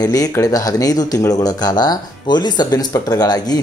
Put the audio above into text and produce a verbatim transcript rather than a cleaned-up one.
ಕಳೆದ ಹದಿನೈದು ತಿಂಗಳುಗಳ ಕಾಲ ಪೊಲೀಸ್ ಸಬ್ ಇನ್ಸ್ಪೆಕ್ಟರ್ಗಳಾಗಿ.